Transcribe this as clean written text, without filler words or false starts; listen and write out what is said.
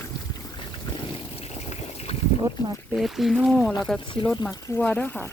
รดหมากเปปิโน่แล้วก็สิรดหมากถั่วเด้อค่ะ